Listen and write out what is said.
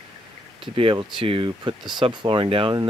to be able to put the subflooring down. And